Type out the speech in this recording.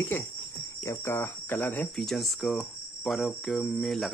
ठीक है, ये आपका कलर है पिजन्स को पर के में लगा।